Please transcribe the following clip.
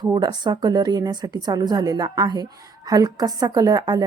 थोडासा कलर येण्यासाठी चालू झालेला आहे. हलकासा कलर आल्या.